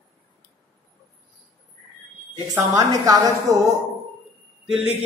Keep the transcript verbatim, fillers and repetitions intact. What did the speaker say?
एक सामान्य कागज को तिल्ली की।